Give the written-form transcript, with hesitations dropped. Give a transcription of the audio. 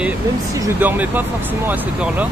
Et même si je dormais pas forcément à cette heure-là,